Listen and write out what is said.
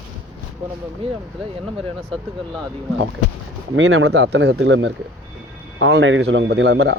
இப்போ நம்ம மீன் அமிலத்தில் என்ன மாதிரியான சத்துக்கள்லாம் அதிகமாக? ஓகே, மீன் அமிலத்தில் அத்தனை சத்துக்களுமே இருக்குது. ஆல் நைட்டுன்னு சொல்லுவாங்க பார்த்தீங்களா, அது மாதிரி.